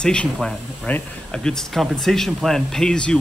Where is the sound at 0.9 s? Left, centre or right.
Left.